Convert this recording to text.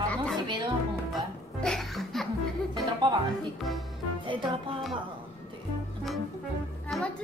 Non si vedono comunque. Sei troppo avanti. Sei troppo avanti. Ma tu.